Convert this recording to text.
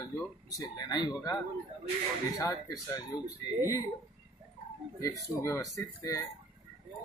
जो उसे लेना ही होगा और निषाद के सहयोग से ही एक सुव्यवस्थित।